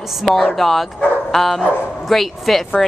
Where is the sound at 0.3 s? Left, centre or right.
Centre.